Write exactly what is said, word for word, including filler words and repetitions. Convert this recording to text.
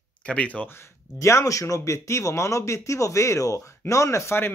Capito? Diamoci un obiettivo, ma un obiettivo vero, non fare.